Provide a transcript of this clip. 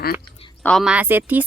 ต่อมาเซตที่